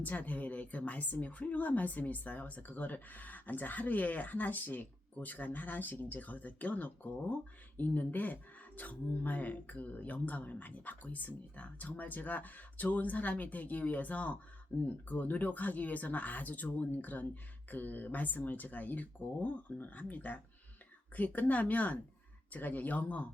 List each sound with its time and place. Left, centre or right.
0.0 s a woman's voice: left